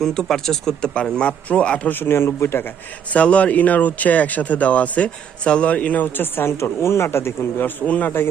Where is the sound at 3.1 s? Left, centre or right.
Left.